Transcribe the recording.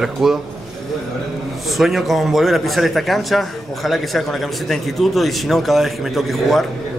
Escudo. Sueño con volver a pisar esta cancha, ojalá que sea con la camiseta de Instituto y si no, cada vez que me toque jugar.